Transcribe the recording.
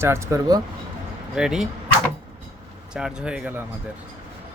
Charge করব। Ready, charge হয়ে গেল আমাদের।